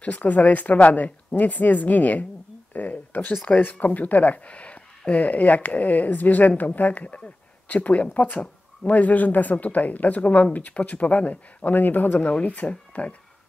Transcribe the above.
Wszystko zarejestrowane, nic nie zginie. To wszystko jest w komputerach, jak zwierzętom, tak? Czipują. Po co? Moje zwierzęta są tutaj. Dlaczego mam być poczipowane? One nie wychodzą na ulicę, tak?